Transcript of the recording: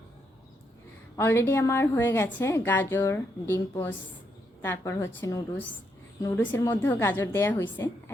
Already আমার হয়ে গেছে গাজর, ডিম পোচ, তারপর হচ্ছে নুডলসের মধ্যেও গাজর দেয়া হয়েছে।